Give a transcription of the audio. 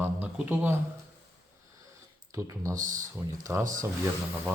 Ванна кутова. Тут у нас унітаз, об'єднана.